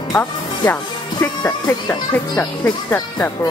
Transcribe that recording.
Up, down, kick, step, kick, step, kick, step, kick, step, step.